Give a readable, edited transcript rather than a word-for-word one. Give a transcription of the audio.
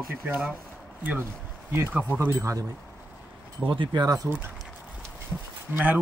ही प्यारा, ये लो जी, ये इसका फोटो भी दिखा दे भाई, बहुत ही प्यारा सूट। मेहरू।